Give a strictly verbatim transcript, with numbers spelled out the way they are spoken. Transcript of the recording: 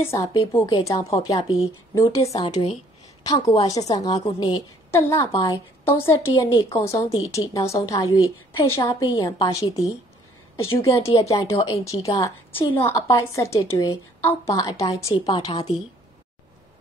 စာပေးပို့ခဲ့ကြောင်းဖော်ပြပြီး နိုတစ်စာတွင် ထောင့်ကိုးရာရှစ်ဆယ့်ငါးခုနှစ် တလပိုင်းသုံးဆယ့်တစ်ရက်နေ့ကုန်ဆုံးသည့်အထိနောက်ဆုံးထား၍ဖယ်ရှားပေးရန်ပါရှိသည်။ အယူခံတရားပြိုင်ဒေါ်အိမ်ကြီးကခြေလွှာအပိုက်ဆယ့်တစ်တွင် အောက်ပါအတိုင်းခြေပထားသည်။